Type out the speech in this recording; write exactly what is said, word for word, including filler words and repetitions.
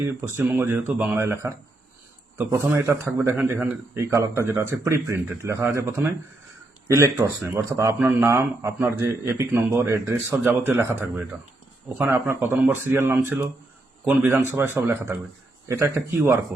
পশ্চিমবঙ্গ যেহেতু বাংলায় লেখার, তো প্রথমে এটা থাকবে। দেখেন, যেখানে এই কালারটা যেটা আছে, প্রি প্রিন্টেড লেখা আছে। প্রথমে ইলেক্টর্স নেম, অর্থাৎ আপনার নাম, আপনার যে এপিক নম্বর, অ্যাড্রেস, সব যাবতীয় লেখা থাকবে। এটা ওখানে আপনার কত নম্বর সিরিয়াল নাম ছিল, কোন বিধানসভায়, সব লেখা থাকবে। এটা একটা কিউআর কোড।